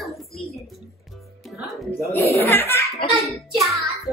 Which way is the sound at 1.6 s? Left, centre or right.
Centre.